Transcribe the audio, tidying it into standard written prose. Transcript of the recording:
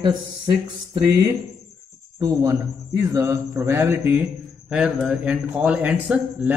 6321 is the probability where the end call ends.